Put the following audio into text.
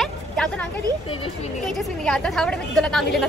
क्या आपका नाम क्या थी? तेजस्विनी। तेजस्विनी। याद था बड़े, मैं गलत नाम नहीं लेना।